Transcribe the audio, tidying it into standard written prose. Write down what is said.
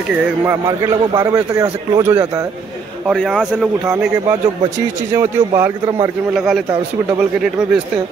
Market लगभग 12 बजे तक यहाँ से क्लोज हो जाता है और यहाँ से लोग उठाने के बाद जो बची हुई चीज़ें होती है वो बाहर की तरफ मार्केट में लगा लेता है और उसी को डबल के रेट में बेचते हैं।